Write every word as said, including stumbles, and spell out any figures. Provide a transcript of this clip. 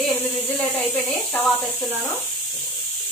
ఎనిమిది విజిల్ అయితే అయిపోయినాయి. స్టవ్ ఆపేస్తున్నాను.